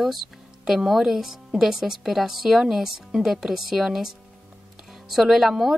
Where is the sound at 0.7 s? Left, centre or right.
Centre.